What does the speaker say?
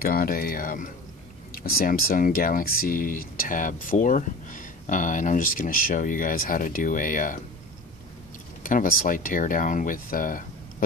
Got a Samsung Galaxy Tab 4, and I'm just going to show you guys how to do a kind of a slight teardown with